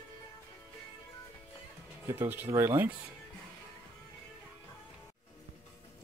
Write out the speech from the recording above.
Get those to the right length.